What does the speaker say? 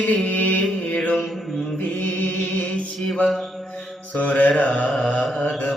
വീഴും വീശിവ സ്വരരാഗ.